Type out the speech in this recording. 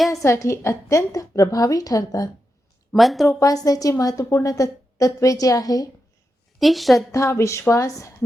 यासाठी अत्यंत प्रभावी ठरतात. मंत्रोपासनेची महत्त्वपूर्ण तत्वे जी आहे ती श्रद्धा, विश्वास.